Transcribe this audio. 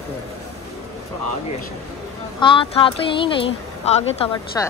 तो आगे है। हाँ था तो यहीं कहीं आगे था, बट शायद।